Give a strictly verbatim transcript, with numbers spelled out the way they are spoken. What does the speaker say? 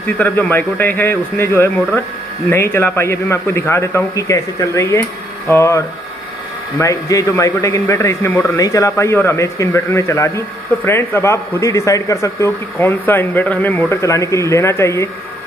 दूसरी तरफ जो माइक्रोटेक है उसने जो है मोटर नहीं चला पाई। अभी मैं आपको दिखा देता हूँ कि कैसे चल रही है। और ये जो माइक्रोटेक इन्वर्टर है इसने मोटर नहीं चला पाई और अमेज के इन्वर्टर में चला दी। तो फ्रेंड्स अब आप खुद ही डिसाइड कर सकते हो कि कौन सा इन्वर्टर हमें मोटर चलाने के लिए लेना चाहिए।